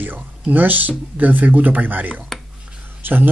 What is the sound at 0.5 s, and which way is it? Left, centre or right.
Speech, right.